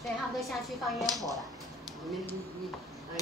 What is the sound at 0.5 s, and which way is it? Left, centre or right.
Speech, centre.